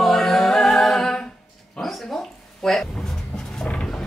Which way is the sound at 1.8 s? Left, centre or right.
Centre.